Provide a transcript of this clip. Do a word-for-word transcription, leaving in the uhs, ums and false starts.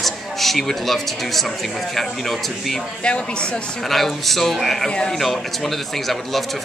She would love to do something with cat, you know, to be. That would be so super. And I was so, I, Yeah. you know, it's one of the things I would love to have.